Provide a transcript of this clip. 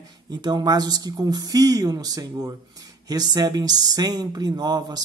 Então, mas os que confiam no Senhor recebem sempre novas